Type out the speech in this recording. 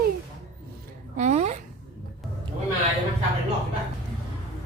ย ฮะ ไม่มาใช่ไหมชาไปข้างนอกใช่ปะ